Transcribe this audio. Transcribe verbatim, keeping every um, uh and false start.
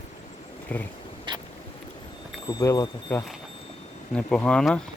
Кобила така непогана.